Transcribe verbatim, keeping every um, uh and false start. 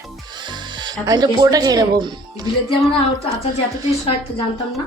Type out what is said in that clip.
আমি তো পুরোটা খেয়ে নেবো। বিলেতি আমরা আচার যে এত টেস্ট হয় তো জানতাম না।